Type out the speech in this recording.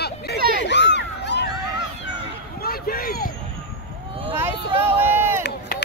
Nice, Rowan!